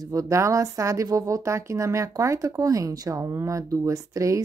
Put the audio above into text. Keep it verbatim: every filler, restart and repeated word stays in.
Vou dar a laçada e vou voltar aqui na minha quarta corrente, ó, uma, duas, três.